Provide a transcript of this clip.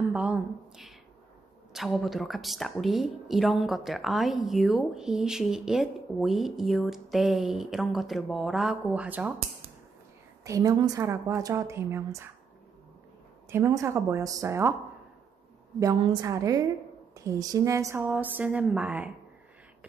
한번 적어보도록 합시다. 우리 이런 것들 I, you, he, she, it, we, you, they 이런 것들을 뭐라고 하죠? 대명사라고 하죠. 대명사. 대명사가 뭐였어요? 명사를 대신해서 쓰는 말.